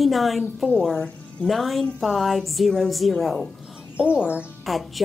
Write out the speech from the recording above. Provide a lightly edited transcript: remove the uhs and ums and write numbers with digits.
394-9500 or at